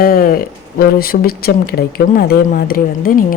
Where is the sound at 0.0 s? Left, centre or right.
Left.